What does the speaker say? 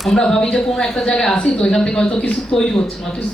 আমরা ভাবি যে কোনো একটা জায়গায় আসি তো এখান থেকে হয়তো কিছু তৈরি হচ্ছে না, কিছু।